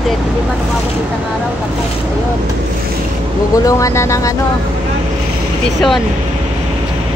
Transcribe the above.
Hindi man umabot isang araw, tapos ayun. Gugulungan na ng ano, pison.